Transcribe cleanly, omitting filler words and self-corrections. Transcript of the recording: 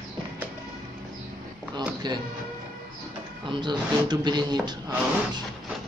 Okay, I'm just going to bring it out.